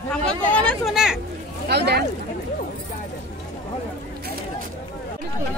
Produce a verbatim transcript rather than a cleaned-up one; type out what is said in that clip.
हमको कौन है सोना?